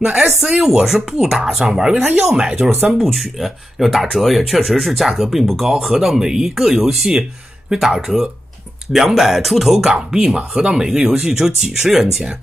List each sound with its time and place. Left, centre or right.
0.4 s speech: centre
3.0 s speech: centre